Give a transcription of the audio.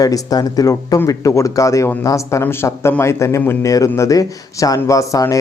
അടിസ്ഥാനത്തിൽ ഒട്ടും വിട്ടുകൊടുക്കാതെ ഒന്നാം സ്ഥാനം ശക്തമായി തന്നെ മുന്നേറുന്നത് ഷാൻവാസാണ്.